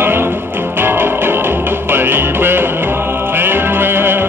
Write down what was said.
Oh, baby, take me.